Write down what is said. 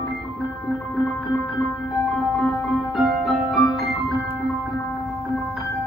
(no speech)